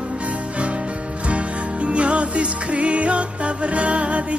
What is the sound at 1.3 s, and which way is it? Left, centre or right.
Music, right.